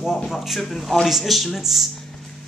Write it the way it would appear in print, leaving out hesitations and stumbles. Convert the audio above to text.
Walk without tripping all these instruments.